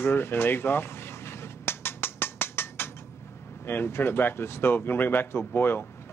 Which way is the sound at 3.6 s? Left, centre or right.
Left.